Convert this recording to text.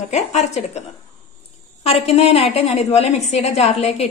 ഒക്കെ അരച്ചെടുക്കുന്നത്. അരയ്ക്കുന്നതിനായിട്ട് ഞാൻ ഇതുപോലെ മിക്സിയുടെ ജാറിലേക്ക്